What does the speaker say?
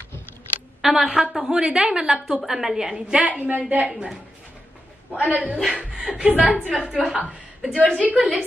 أمل حاطه هون دائما لابتوب أمل، يعني دائما دائما، وأنا خزانتي مفتوحة. بدي اورجيكم اللبس.